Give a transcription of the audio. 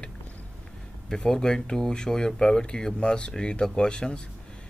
Before going to show your private key, you must read the cautions.